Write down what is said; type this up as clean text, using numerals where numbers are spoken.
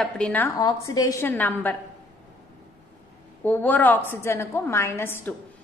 அப்படின்னா oxidation number ஒவ்வொரு ஆக்சிஜனுக்கும் -2.